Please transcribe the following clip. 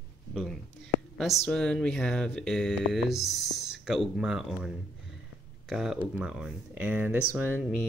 Boom. Last one we have is kaugmaon. Kaugmaon. And this one means